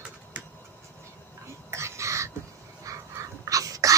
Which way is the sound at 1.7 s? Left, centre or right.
Right.